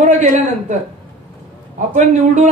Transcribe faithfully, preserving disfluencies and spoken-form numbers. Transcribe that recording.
गेल्यानंतर आपण निवडून.